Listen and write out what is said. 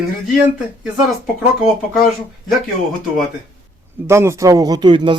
Інгредієнти і зараз покроково покажу, як його готувати. Дану страву готують на